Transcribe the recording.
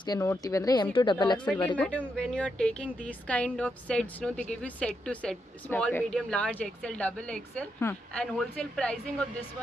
ನೋಡ್ತೀವಿ ಅಂದರೆ M to XXL ವರೆಗೂ. Madam, when you are taking these kind of sets, no, they give you set to set, small, medium, large, XL, double XL, and wholesale pricing of this one.